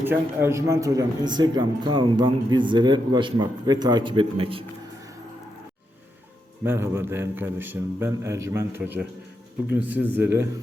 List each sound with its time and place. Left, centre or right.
0.0 s a man's voice: centre
6.7 s a man's voice: centre